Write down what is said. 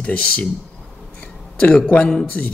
的心，这个观自己。